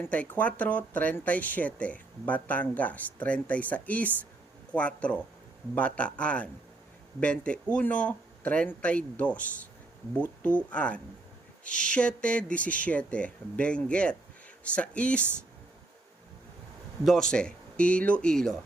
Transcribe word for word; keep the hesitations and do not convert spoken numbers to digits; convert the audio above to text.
Treinta y cuatro treinta y siete, Batangas, treinta y seis cuatro, Bataan, twenty-one treinta y dos, Butuan, siete disisiete, Benguet, sais dose, Iloilo.